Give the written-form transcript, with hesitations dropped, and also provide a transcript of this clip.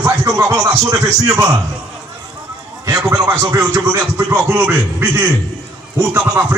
Vai ficando com a bola na sua defensiva. Recupera mais uma vez o time do Neto Futebol Clube. Mirri. O tapa na frente.